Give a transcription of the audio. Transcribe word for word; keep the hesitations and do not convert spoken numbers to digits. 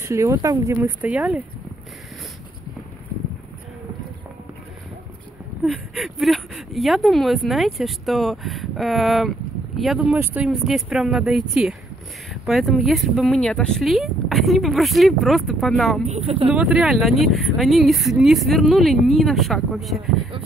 Шли вот там, где мы стояли. Прям, я думаю, знаете, что э, я думаю, что им здесь прям надо идти. Поэтому, если бы мы не отошли, они бы прошли просто по нам. Ну вот реально, они, они не, не свернули ни на шаг вообще.